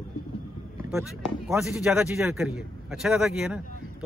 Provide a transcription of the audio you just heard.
तो कौन सी चीज़ ज़्यादा चीज़ें करी है, अच्छा ज़्यादा की है ना। तो।